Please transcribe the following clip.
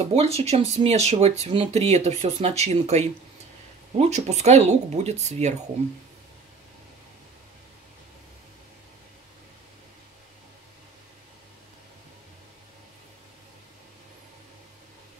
Больше, чем смешивать внутри это все с начинкой. Лучше пускай лук будет сверху.